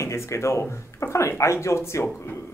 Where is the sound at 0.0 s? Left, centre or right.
Left.